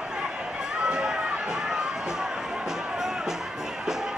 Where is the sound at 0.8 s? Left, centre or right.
Centre.